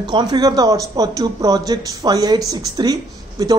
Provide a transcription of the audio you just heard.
Configure the hotspot to project 5863 without